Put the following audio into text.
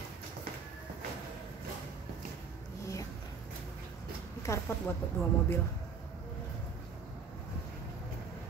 Iya. Ini carport buat dua mobil.